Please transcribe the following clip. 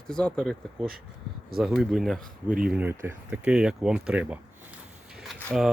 Амортизатори також заглиблення вирівнюєте, таке, як вам треба.